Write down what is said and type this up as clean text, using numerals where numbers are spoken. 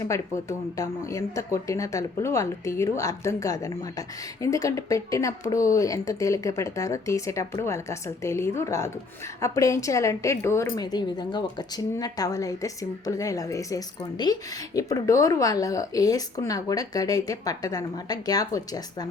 పడిపోతూ ఉంటాము. ఎంత కొట్టినా తలుపులు వాళ్ళు తీరు, అర్థం కాదనమాట. ఎందుకంటే పెట్టినప్పుడు ఎంత తేలిగ్గా పెడతారో తీసేటప్పుడు వాళ్ళకి అసలు తెలియదు, రాదు. అప్పుడు ఏం చేయాలంటే డోర్ మీద ఈ విధంగా ఒక చిన్న టవల్ అయితే సింపుల్గా ఇలా వేసేసుకోండి. ఇప్పుడు డోర్ వాళ్ళు వేసుకున్నా కూడా గడి అయితే పట్టదనమాట, గ్యాప్ వచ్చేస్తుంది.